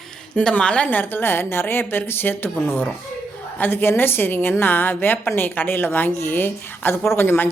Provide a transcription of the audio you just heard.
இந்த மழை நேரத்தில் நிறைய பேருக்கு சேத்து புண்ணு வரும். அதுக்கு என்ன செய்றீங்கன்னா, வேப்பெண்ணெய் கடையில் வாங்கி அது கூட கொஞ்சம் மஞ்சள்.